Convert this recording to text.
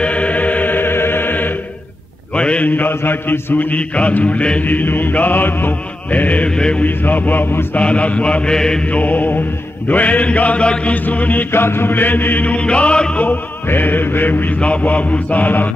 Ndwenga za kinsuni ka tulendi nunga ko, mpeve wiza bwabu sala kwa beto. Ndwenga za kinsuni ka tulendi nunga ko, mpeve wiza bwabu sala.